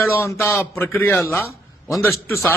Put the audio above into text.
ಹೇಳುವಂತ ಪ್ರಕ್ರಿಯೆ ಅಲ್ಲ. ಒಂದಷ್ಟು.